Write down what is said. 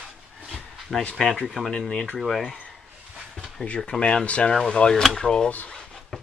Nice pantry coming in the entryway. Here's your command center with all your controls.